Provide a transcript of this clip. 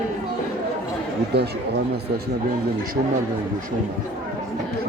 Bu taş Karnas taşına benzemiyor. Şunlar benziyor, şunlar.